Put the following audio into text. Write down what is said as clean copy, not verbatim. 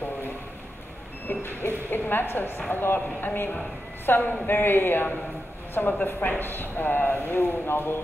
Story. It matters a lot. I mean, some of the French new novels.